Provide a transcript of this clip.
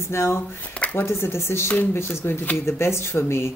Now, what is the decision which is going to be the best for me?